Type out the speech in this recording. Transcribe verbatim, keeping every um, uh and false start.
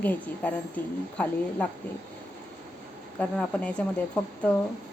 घ्यायची, कारण ती खाली लागते. कारण आपण याच्यामध्ये फक्त.